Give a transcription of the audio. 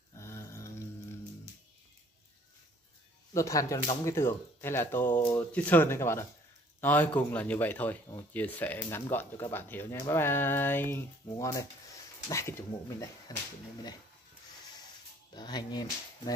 Đốt than cho nó nóng cái tường, thế là tô chít sơn đấy các bạn ạ. Nói cùng là như vậy thôi, chia sẻ ngắn gọn cho các bạn hiểu nhé. Bye bye, ngủ ngon đây. Đây cái chỗ ngủ mình đây, đây chỗ ngủ mình đây. Đó, hai anh em.